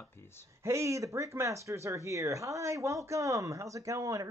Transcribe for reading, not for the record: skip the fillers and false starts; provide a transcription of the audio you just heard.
Piece. Hey, the Brickmasters are here. Hi, welcome. How's it going?